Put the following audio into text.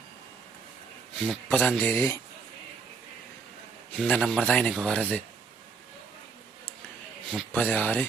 30ஆம் தேதி இந்த நம்பர் தான் எனக்கு வருது. 30 6.